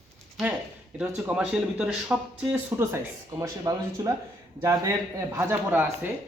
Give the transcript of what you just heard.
হ্যাঁ, এটা হচ্ছে কমার্শিয়াল ভিতরে সবচেয়ে ছোটো সাইজ কমার্শিয়াল বাংলাদেশি চুলা। যাদের ভাজা পোড়া আছে।